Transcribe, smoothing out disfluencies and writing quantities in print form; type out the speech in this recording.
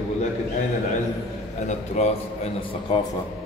ولكن أين العلم؟ أين التراث؟ أين الثقافة؟